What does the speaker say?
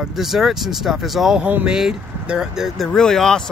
Desserts and stuff is all homemade. They're really awesome.